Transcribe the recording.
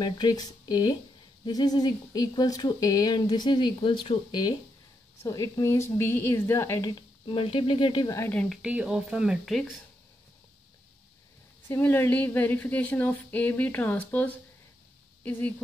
Matrix A, this is equals to A and this is equals to A. So it means B is the multiplicative identity of a matrix. Similarly, verification of AB transpose is equal.